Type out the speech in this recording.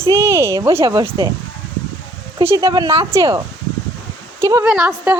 বসে বসতে খুশিতে আবার নাচেও। কিভাবে নাচতে?